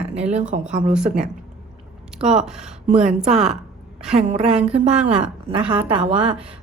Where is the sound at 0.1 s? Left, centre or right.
Right.